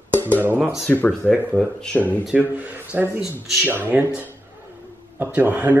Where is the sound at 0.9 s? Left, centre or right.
Left.